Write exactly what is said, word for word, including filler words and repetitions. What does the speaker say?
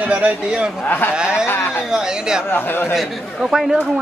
Về đây tí không? Đấy, gọi cái đẹp. Có quay nữa không?